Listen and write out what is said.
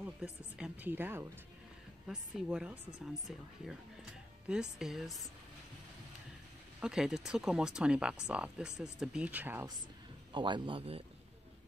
All of this is emptied out. Let's see what else is on sale here. This is, okay, they took almost 20 bucks off. This is the beach house. Oh, I love it.